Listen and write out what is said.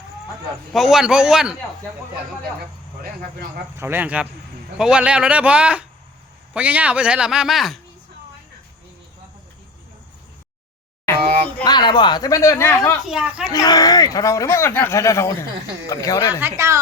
พ่ออ้วนพ่ออ้วน แซ่บๆกันครับขอแรงครับพี่น้องครับ เขาแรงครับพ่ออ้วนแล้วแล้วเด้อพ่อ พ่อย่าๆไปใส่ละมามา มาแล้วบ่จะเป็นเอิ้นยากเนาะ เสียข้าเจ้า เท่าๆเดี๋ยวมาเอิ้นยากเท่าๆเนี่ยกันแขวได้เลย ข้าเจ้า